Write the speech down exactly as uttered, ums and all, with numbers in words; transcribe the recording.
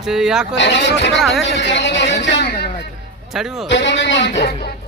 ইয়া করে শর্ট করা হয়ে গেছে, ছাড়ব। তরুণী মাহাতো।